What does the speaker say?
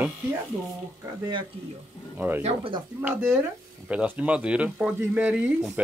Fiador, cadê aqui, ó? Olha aí, é um pedaço de madeira. Um pedaço de madeira. Um pó de esmeriz. Um